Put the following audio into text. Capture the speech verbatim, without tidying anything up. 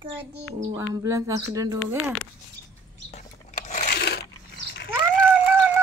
ओ ambulance accident हो गया।